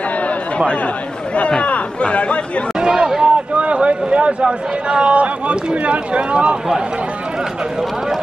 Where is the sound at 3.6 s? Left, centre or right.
Right.